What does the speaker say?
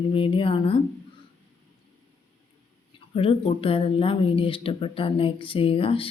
Video ആണ്. അപ്പോൾ കൂട്ടുകാരെല്ലാം വീഡിയോ ഇഷ്ടപ്പെട്ടാൽ ലൈക്ക് ചെയ്യുക.